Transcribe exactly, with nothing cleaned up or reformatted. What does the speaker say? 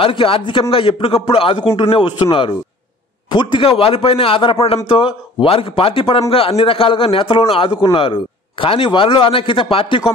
వారికి ఆర్థికంగా ఎప్పటికప్పుడు ఆదుకుంటూనే వస్తున్నారు. పూర్తిగా వారిపైనే ఆధారపడడంతో వారికి పార్టీ పరంగా అన్ని రకాలుగా నేతలను ఆదుకున్నారు. కానీ వారిలో అనేకత పార్టీ.